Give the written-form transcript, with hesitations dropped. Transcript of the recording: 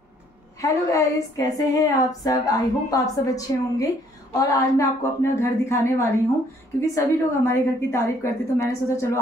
Hello guys, कैसे हैं आप सब? I hope आप सब अच्छे होंगे। और आज मैं आपको अपना घर दिखाने वाली हूँ, क्योंकि सभी लोग हमारे घर की तारीफ करते, तो मैंने सोचा चलो।